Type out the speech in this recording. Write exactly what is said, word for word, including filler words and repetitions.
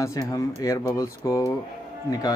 से हम air bubbles को निकाल।